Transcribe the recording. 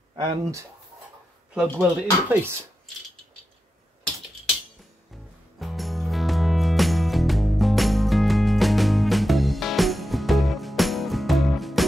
And plug weld it into place.